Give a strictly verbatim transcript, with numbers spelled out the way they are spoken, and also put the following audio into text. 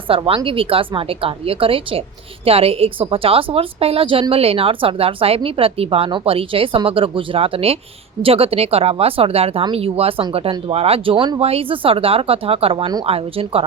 સર્વાંગી વિકાસ માટે કાર્ય કરે છે. ત્યારે એકસો પચાસ વર્ષ પહેલા જન્મ લેનાર સરદાર સાહેબની પ્રતિભાનો પરિચય સમગ્ર ગુજરાતને જગતને કરાવવા સરદારધામ યુવા સંગઠન દ્વારા ઝોન વાઇઝ સરદાર કથા કરવાનું આયોજન કરાયું.